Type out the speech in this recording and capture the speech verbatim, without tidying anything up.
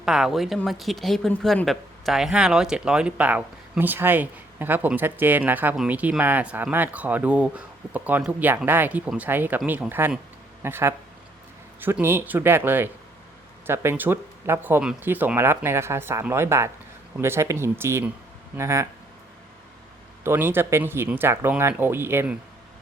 เปล่าเว้ยแล้วมาคิดให้เพื่อนๆแบบจ่าย ห้าร้อย เจ็ดร้อย หรือเปล่า ไม่ใช่นะครับผมชัดเจนนะครับผมมีที่มาสามารถขอดูอุปกรณ์ทุกอย่างได้ที่ผมใช้ให้กับมีดของท่านนะครับ ชุดนี้ชุดแรกเลย จะเป็นชุดรับคมที่ส่งมารับในราคา สามร้อย บาท ผมจะใช้เป็นหินจีนนะฮะ ตัวนี้จะเป็นหินจากโรงงาน โอ อี เอ็ม